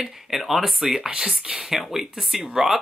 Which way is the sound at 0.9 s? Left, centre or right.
Centre.